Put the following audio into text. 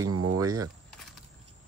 មួយ។